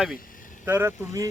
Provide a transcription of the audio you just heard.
तर तुम्ही.